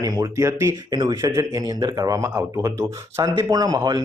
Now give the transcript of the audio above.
મૂર્તિ હતી, એનું વિસર્જન એની અંદર કરવામાં આવતું હતું. શાંતિપૂર્ણ માહોલની.